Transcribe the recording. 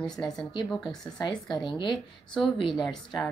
इस लेसन की book exercise करेंगे। So we let's start.